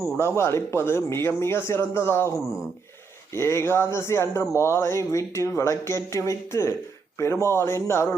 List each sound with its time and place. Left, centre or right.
0.0 s speech: left